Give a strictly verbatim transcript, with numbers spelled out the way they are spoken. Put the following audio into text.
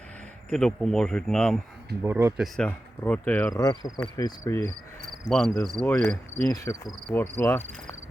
Які допоможуть нам боротися проти рашофашистської банди злої, інших потвор зла.